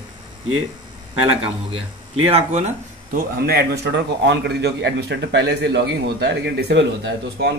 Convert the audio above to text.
ये पहला काम हो गया, क्लियर आपको ना। तो हमने एडमिनिस्ट्रेटर को ऑन कर दिया, जो कि एडमिनिस्ट्रेटर पहले से लॉगिन होता है लेकिन डिसेबल होता है, तो उसको ऑन।